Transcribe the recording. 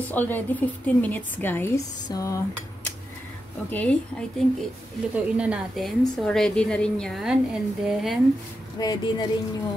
It's already 15 minutes, guys. So, okay, I think lutuin na natin. So, ready na rin yan. And then, ready na rin yung